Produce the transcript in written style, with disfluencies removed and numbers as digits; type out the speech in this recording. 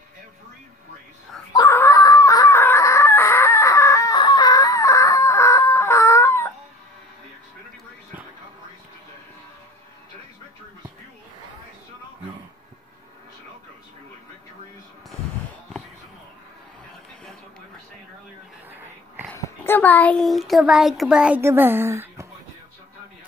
Every race. The Xfinity race and the Cup race today. Today's victory was fueled by Sunoco. Sunoco's fueling victories all season long. And I think that's what we were saying earlier in that debate. Goodbye, goodbye, goodbye, goodbye. You know what, Jeff? Sometimes you